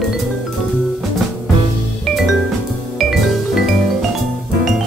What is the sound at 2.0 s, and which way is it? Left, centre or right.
Music, centre.